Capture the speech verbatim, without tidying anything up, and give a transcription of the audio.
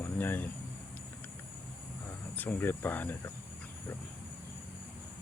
นใหญ่ อ่าทรงเรือป่าเนี่ยครับ